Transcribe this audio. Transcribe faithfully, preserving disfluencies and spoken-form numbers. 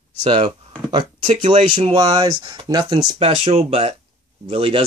So, articulation-wise, nothing special, but really does.